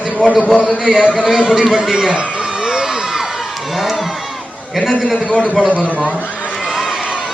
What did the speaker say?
ஓட்டு போறதுன்னு ஏற்கனவே முடிவு பண்ணிட்டீங்க. என்ன சின்னத்துக்கு ஓட்டு போட போறோமா?